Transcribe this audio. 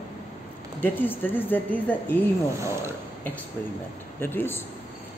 That is the aim of our experiment. That is.